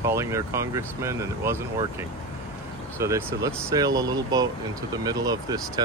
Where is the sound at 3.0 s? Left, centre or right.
Centre.